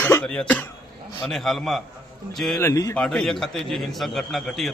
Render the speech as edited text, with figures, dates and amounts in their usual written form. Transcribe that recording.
કર્યા છે અને હાલમાં જે પાડલિયા ખાતે જે હિંસક ઘટના ઘટી.